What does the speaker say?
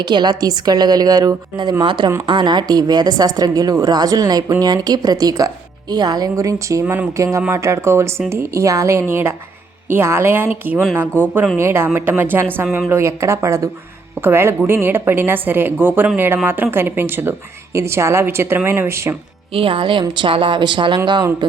ఎలా తీసుకెళ్లగలిగారు అన్నది మాత్రం ఆనాటి వేద శాస్త్రజ్ఞులు, రాజుల నైపుణ్యానికి ప్రతీక. ఈ ఆలయం గురించి మనం ముఖ్యంగా మాట్లాడుకోవాల్సింది ఈ ఆలయ నీడ. ఈ ఆలయానికి ఉన్న గోపురం నీడ మిట్ట మధ్యాహ్న సమయంలో ఎక్కడా పడదు. ఒకవేళ గుడి నీడ పడినా సరే గోపురం నీడ మాత్రం కనిపించదు. ఇది చాలా విచిత్రమైన విషయం. ఈ ఆలయం చాలా విశాలంగా ఉంటుంది.